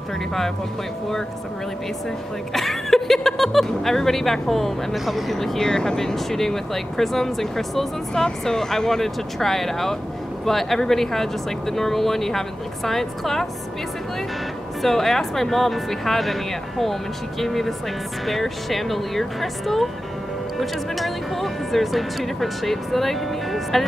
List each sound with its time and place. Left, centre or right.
2.5 s a sound: centre
3.5 s speech: centre
4.9 s speech: centre
5.6 s speech: left
14.8 s speech: centre
20.9 s speech: centre